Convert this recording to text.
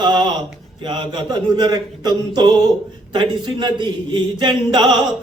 త్యాగతనుల రక్తంతో తడిసినది ఈ జెండా.